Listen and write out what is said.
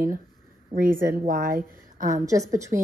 Reason why, just between.